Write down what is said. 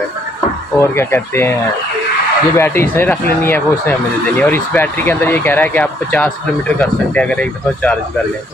और क्या कहते हैं, ये बैटरी इसने रख लेनी है, वो इसने हमें दे देनी है। और इस बैटरी के अंदर ये कह रहा है कि आप 50 किलोमीटर कर सकते हैं अगर एक दफ़ा चार्ज कर लें।